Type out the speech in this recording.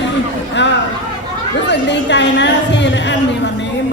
ก็ รู้สึกดีใจนะที่และอันมีวันนี้